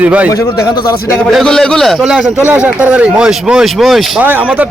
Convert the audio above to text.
ভাই। মহিষগুলো দেখান তো যারা সিটাঙ্গা। এগুলো এগুলো। চলে আসেন, চলে আসেন তাড়াতাড়ি। মহিষ মহিষ মহিষ। ভাই, আমাদের।